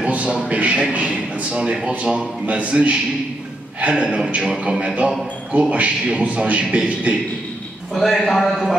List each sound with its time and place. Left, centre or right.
0.0 s a sound: right
0.5 s a man's voice: right
7.9 s a man's voice: centre